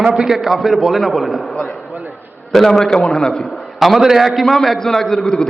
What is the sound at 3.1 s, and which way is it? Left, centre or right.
Speech, centre.